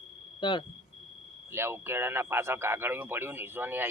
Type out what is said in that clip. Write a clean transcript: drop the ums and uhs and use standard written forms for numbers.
તાણ. એટલે ઉકેડાના પાછળ કાગળિયું પડ્યું, નિશાની.